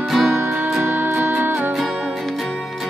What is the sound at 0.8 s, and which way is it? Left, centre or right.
Music, right.